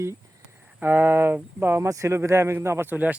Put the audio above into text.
বাবা মা ছিল বিধায় আমি কিন্তু আবার চলে আসছি।